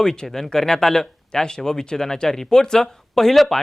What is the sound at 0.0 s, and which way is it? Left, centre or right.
Speech, centre.